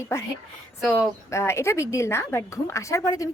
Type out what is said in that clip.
পারে। সো এটা big deal না, বাট ঘুম আসার পরে তুমি